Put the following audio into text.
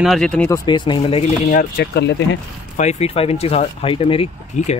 यार जितनी तो स्पेस नहीं मिलेगी, लेकिन यार चेक कर लेते हैं। 5 feet 5 inches height है मेरी, ठीक है।